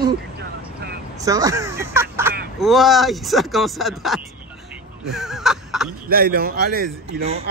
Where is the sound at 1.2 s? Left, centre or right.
Centre.